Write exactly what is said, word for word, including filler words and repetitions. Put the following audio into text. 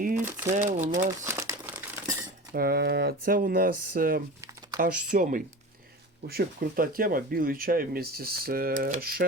І це у нас е, це у нас е, H сім. Вообще крута тема, білий чай вместе с е,